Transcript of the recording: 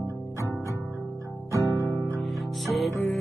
Sitting.